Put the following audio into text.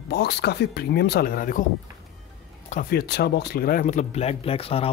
Box काफ़ी premium सा लग रहा है, देखो काफ़ी अच्छा बॉक्स लग रहा है, मतलब ब्लैक ब्लैक सारा।